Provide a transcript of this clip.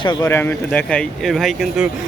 করে আমি একটু দেখাই। এ ভাই কিন্তু